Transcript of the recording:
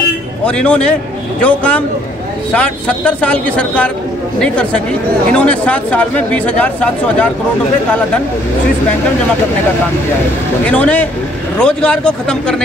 और इन्होंने जो काम 60-70 साल की सरकार नहीं कर सकी, इन्होंने 7 साल में 20,700 करोड़ रुपए काला धन स्विस बैंक में जमा करने का काम किया है। इन्होंने रोजगार को ख़त्म करने।